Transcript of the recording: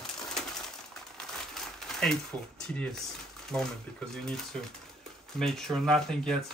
Hateful, tedious moment because you need to make sure nothing gets